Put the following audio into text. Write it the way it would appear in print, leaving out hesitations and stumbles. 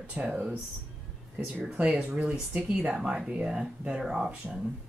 Toes, because if your clay is really sticky, that might be a better option.